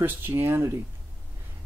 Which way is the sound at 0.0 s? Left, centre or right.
Right.